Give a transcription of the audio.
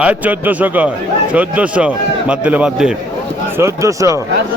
1400 কয়, 1400 বাদ দিলে বাদ দে, 1400।